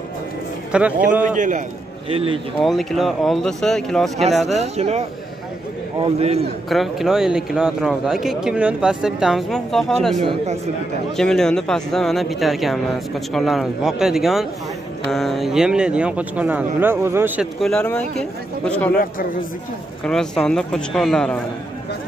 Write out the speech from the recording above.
40 kilo keladi. 50 kilo. 6 kilo oldisi kilosi keladi. Kilo oldi 50. 40 kilo 50 kilo atrofida. Aka, 2 million pastda bitamizmi, xudo xolasa? 2 million pastda bitamiz. 2 millionni pastida mana bitar ekanmiz. Qo'chqorlarimiz boqadigan, yemlaydigan qo'chqorlarimiz. Bular o'zimiz chet qo'ylarimi, aka? Qo'chqorlar Qirg'izniki. Qirg'izistonda qo'chqorlari mana.